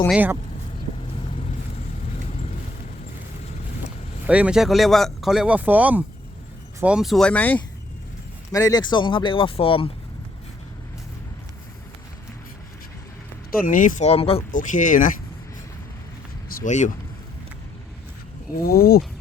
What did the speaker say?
รงนี้ครับ เฮ้ยไม่ใช่เขาเรียกว่าฟอร์ม ฟอร์มสวยไหม ไม่ได้เรียกทรงครับเรียกว่าฟอร์ม ต้นนี้ฟอร์มก็โอเคอยู่นะ สวยอยู่ โอ้